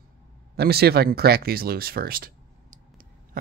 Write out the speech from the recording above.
Let me see if I can crack these loose first.